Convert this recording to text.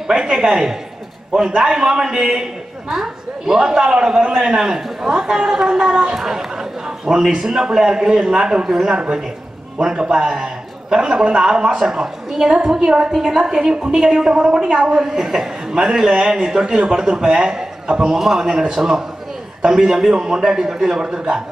பைத்தியக்காரி, உன் தாய் மாமண்டி கோத்தாலோட பிறந்தவன் நானு. கோத்தாலோட பிறந்தாரா? உன்னை சின்ன பிள்ளையா இருக்கையில என் நாட்டை விட்டு வெளிநாடு போயிட்டேன். உனக்கு பிறந்த குழந்தை 6 மாசம் இருக்கும். நீங்க தான் தூக்கி வளர்த்தீங்கன்னா தெரியும். குண்டி கட்டி விட்ட போத கூட ஞாபகம் இருக்கு. மதுரையில நீ தொட்டியில படுத்திருப்ப. அப்ப உங்க அம்மா வந்து என்கிட்ட சொல்லும், தம்பி தம்பி உன் பொண்டாட்டி தொட்டியில படுத்திருக்கா.